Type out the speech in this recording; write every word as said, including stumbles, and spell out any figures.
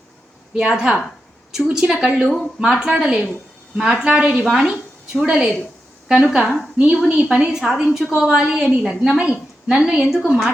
వ్యాధా! చూచిన కళ్ళు మాట్లాడలేవు, మాట్లాడెడి వాణి చూడలేదు. కనుక నీవు నీ పని సాధించుకోవాలి అని లగ్నమై నన్ను ఎందుకు.